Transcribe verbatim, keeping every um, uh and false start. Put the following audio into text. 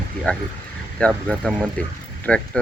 आहे. त्या अपघातामध्ये ट्रॅक्टर.